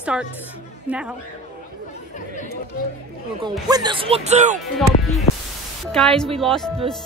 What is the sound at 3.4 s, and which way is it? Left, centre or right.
Speech, centre.